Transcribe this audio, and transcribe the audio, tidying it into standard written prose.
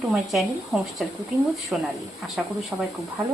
To my channel Homestyle Cooking with Sonali. আশা করি সবাই খুব ভালো।